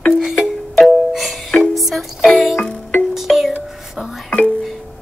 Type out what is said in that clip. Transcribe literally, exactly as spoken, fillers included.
So thank you for.